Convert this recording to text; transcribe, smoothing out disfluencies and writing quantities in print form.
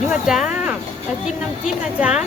ยั่วจ้าแล้วจิ้มน้ำจิ้มนะจ๊ะ